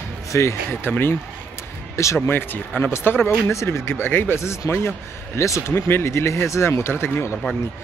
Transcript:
في التمرين اشرب مية كتير. أنا بستغرب قوي الناس اللي بتبقى جايبه إزازة مية اللي هي 600 مللي دي، اللي هي إزازة ام 3 جنيه ولا 4 جنيه.